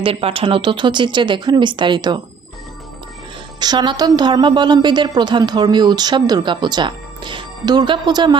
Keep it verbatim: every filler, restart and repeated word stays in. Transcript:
পাঠানো তথ্যচিত্রে দেখুন বিস্তারিত। সনাতন ধর্মাবলম্বীদের প্রধান ধর্মীয় উৎসব দুর্গাপূজা। দুর্গাপূজা।